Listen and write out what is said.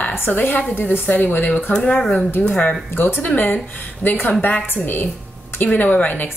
So they had to do the study where they would come to my room, do her, go to the men, then come back to me, even though we're right next